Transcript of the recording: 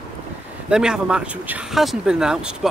Then we have a match which hasn't been announced, but